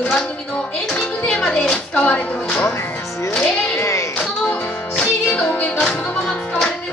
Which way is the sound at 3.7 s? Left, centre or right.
Left.